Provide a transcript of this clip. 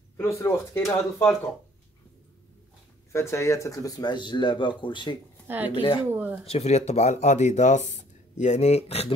في نفس الوقت كاينه هاد الفالكون، فتا هي تتلبس مع الجلابه وكلشي مليح. شوف لي الطبعة الاديداس، يعني خدمة.